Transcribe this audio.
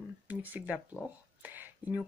Не всегда плох. И не у